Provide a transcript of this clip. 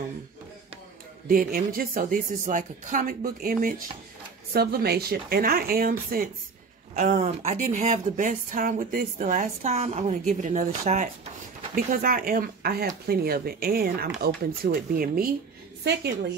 did images. So this is like a comic book image, sublimation. And I am, since I didn't have the best time with this the last time, I'm going to give it another shot because I have plenty of it and I'm open to it being me. Secondly,